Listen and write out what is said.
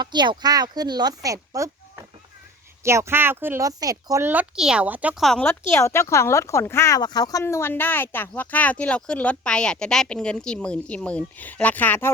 เกี่ยวข้าวขึ้นรถเสร็จปุ๊บ เกี่ยวข้าวขึ้นรถเสร็จคนรถเกี่ยวอะเจ้าของรถเกี่ยวเจ้าของรถขนข้าวอะเขาคำนวณได้จ้ะว่าข้าวที่เราขึ้นรถไปอะจะได้เป็นเงินกี่หมื่นกี่หมื่นราคาเท่า